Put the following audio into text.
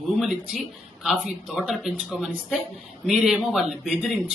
భూములు ఇచ్చి కాఫీ తోటలు పెంచుకోమనిస్తే మీరేమో వాళ్ళని బెదిరించి.